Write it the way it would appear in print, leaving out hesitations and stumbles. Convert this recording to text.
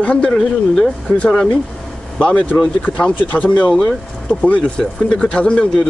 한 대를 해줬는데 그 사람이 마음에 들었는지 그 다음 주에 5명을 또 보내줬어요. 근데 그 5명 중에도